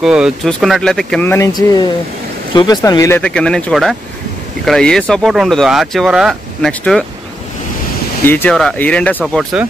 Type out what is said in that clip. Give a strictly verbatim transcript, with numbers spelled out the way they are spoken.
చూసుకున్నట్లయితే కింద నుంచి చూపిస్తాను వీలైతే, కింద నుంచి కూడా ఇక్కడ ఏ సపోర్ట్ ఉండదు. ఆ చివర నెక్స్ట్ ఈ చివర ఈ రెండే సపోర్ట్స్.